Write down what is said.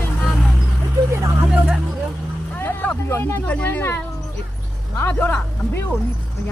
ကျပြတာငါပြောတယ် ရက်တော့ပြီးတော့ဒီကလေးလေးကိုငါပြောတာအမေကိုနီ။